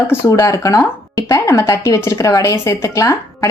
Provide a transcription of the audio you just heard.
அளவுக்கு சூடாக இருக்கணும். இப்போ நம்ம தட்டி வச்சிருக்கிற வடையை சேர்த்துக்கலாம்.